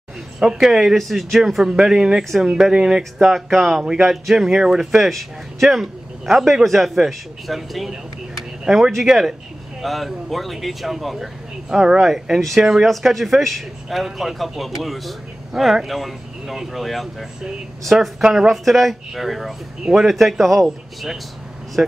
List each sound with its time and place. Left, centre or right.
0.4 s speech: centre
3.2 s a man's voice: centre
3.8 s a man's voice: centre
11.7 s speech: centre
12.0 s a man's voice: centre
18.2 s speech: centre
18.5 s a man's voice: centre
19.8 s speech: centre
20.1 s a man's voice: centre
21.8 s speech: centre